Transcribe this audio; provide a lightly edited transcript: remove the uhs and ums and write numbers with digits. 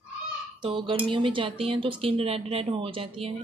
तो गर्मियों में जाती हैं तो skin red red हो जाती है।